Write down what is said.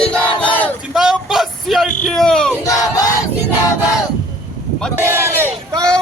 Zindabad CITU.